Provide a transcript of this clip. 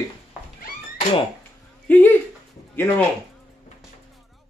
Come on. Get in the room.